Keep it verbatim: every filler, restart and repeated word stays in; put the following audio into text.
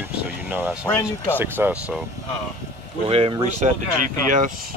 So you know that's on Brand new car. six S. So Uh, go ahead and reset the G P S.